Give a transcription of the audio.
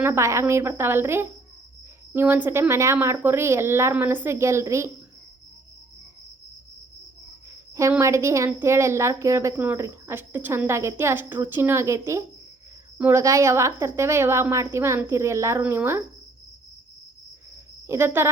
ಬಾಯಾಗ ನೀರು ಬರ್ತಾವಲ್ರಿ. ನೀವು ಒಂದು ಸತಿ ಮನ್ಯಾಗ ಮಾಡ್ಕೊರಿ, ಎಲ್ಲರ ಮನಸ್ಸು ಗೆಲ್ರಿ. ಹೆಂಗೆ ಮಾಡಿದಿ ಅಂಥೇಳಿ ಎಲ್ಲರೂ ಕೇಳ್ಬೇಕು ನೋಡ್ರಿ. ಅಷ್ಟು ಚಂದ ಆಗೈತಿ, ಅಷ್ಟು ರುಚಿನೂ ಆಗೈತಿ. ಮುಳಗಾಯಿ ಯಾವಾಗ ತರ್ತೇವೆ, ಯಾವಾಗ ಮಾಡ್ತೀವಿ ಅಂತೀರಿ ಎಲ್ಲರೂ ನೀವು. ಇದೇ ಥರ.